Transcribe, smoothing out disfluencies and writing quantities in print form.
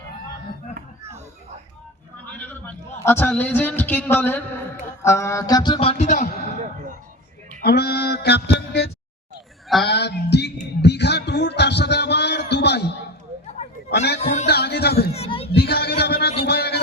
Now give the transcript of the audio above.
আচ্ছা, legend king দলের captain বান্টিদা, আমরা ক্যাপ্টেনকে দীঘা ট্যুর, তার সাথে আবার দুবাই, মানে কোনটা আগে যাবে? দীঘা আগে যাবে না দুবাই আগে?